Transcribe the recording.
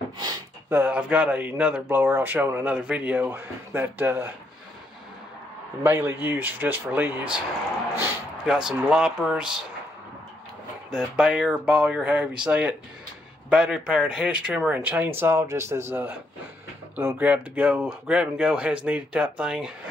I've got another blower I'll show in another video that mainly used just for leaves. Got some loppers, the Bear, Bauer, however you say it, battery powered hedge trimmer and chainsaw, just as a little grab and go as needed type thing.